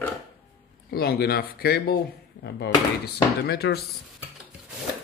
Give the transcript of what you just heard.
Long enough cable, about 80 centimeters.